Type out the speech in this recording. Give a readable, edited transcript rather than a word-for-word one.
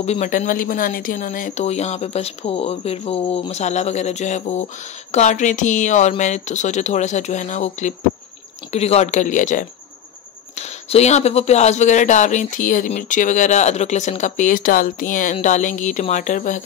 भी मटन वाली बनानी थी उन्होंने। तो यहाँ पे बस फिर वो मसाला वगैरह जो है वो काट रही थी और मैंने तो सोचा थोड़ा सा जो है ना वो क्लिप रिकॉर्ड कर लिया जाए। सो यहाँ पे वो प्याज वगैरह डाल रही थी, हरी मिर्ची वगैरह, अदरक लहसुन का पेस्ट डालती हैं, डालेंगी, टमाटर।